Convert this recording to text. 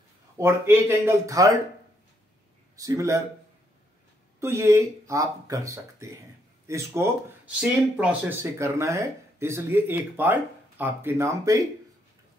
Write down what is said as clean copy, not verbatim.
और एक angle third similar. तो ये आप कर सकते हैं। इसको सेम प्रोसेस से करना है, इसलिए एक पार्ट आपके नाम पे।